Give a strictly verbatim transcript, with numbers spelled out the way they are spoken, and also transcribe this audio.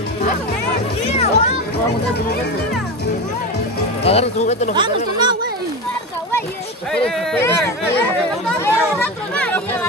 Agarren su juguete los que cargan. Espérense, espérense.